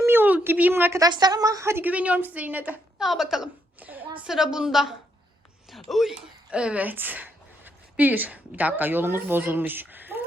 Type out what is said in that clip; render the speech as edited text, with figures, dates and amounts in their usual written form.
Gibiyim arkadaşlar ama hadi güveniyorum size yine de. Al bakalım. Sıra bunda. Uy, evet. Bir dakika, yolumuz bozulmuş.